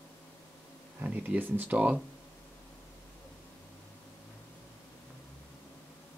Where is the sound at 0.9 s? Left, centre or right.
Centre.